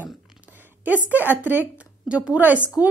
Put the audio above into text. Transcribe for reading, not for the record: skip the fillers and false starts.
इसके अतिरिक्त जो पूरा स्कूल।